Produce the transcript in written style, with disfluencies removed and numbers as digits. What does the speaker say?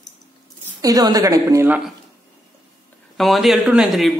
இதை வந்து கனெக்ட் பண்ணிடலாம். நம்ம வந்து L293.